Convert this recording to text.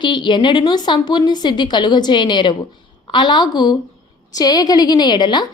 ఎన్నడూనూ సంపూర్ణ సిద్ధి కలుగజేయనేరవు. అలాగూ చేయగలిగిన ఎడల.